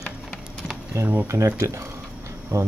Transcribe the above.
And we'll connect it on